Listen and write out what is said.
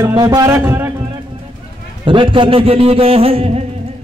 मुबारक red करने के लिए गए हैं।